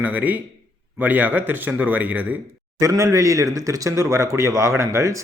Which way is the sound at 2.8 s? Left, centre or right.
Right.